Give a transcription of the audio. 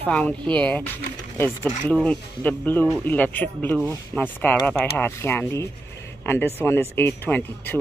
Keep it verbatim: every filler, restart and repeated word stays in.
Found here is the blue, the blue electric blue mascara by Hard Candy, and this one is eight twenty-two.